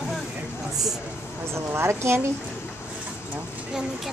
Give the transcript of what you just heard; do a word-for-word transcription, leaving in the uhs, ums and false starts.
Was it a lot of candy? No.